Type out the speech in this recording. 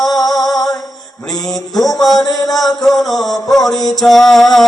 মৃত্যু মানে না কোনো পরিচয়।